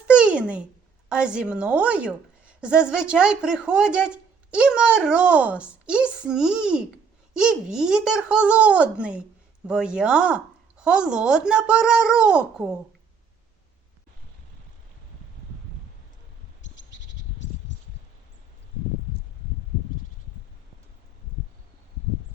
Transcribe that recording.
Гостини. А зі мною зазвичай приходять і мороз, і сніг, і вітер холодний, бо я холодна пора року.